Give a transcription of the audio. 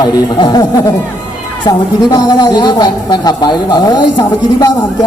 อยดีเหมือนกัน สั่งมากินที่บ้านก็ได้นะ นี่แฟนคลับไบร์ทหรือเปล่า เฮ้ยสั่งไปกินที่บ้านผ่านแก